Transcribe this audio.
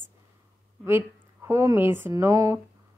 With whom is no.